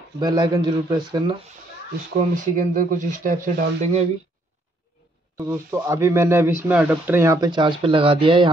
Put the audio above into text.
Bell icon जरूर press करना। इसको हम इसी के अंदर कुछ इस टाइप से डाल देंगे अभी। तो दोस्तों अभी मैंने अभी इसमें अडोप्टर यहाँ पे चार्ज पे लगा दिया है।